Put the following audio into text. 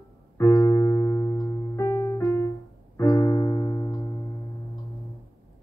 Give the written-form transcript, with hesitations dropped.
(no speech)